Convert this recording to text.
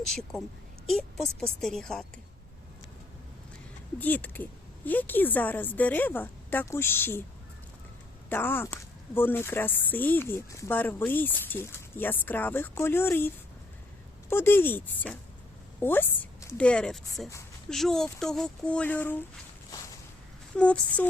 І поспостерігати. Дітки, які зараз дерева та кущі? Так, вони красиві, барвисті, яскравих кольорів. Подивіться, ось деревце жовтого кольору, мов.